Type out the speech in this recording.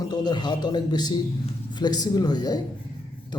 তোমাদের হাত অনেক বেশি ফ্লেক্সিবল হয়ে যায়।